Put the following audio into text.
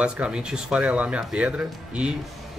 Basicamente esfarelar minha pedra e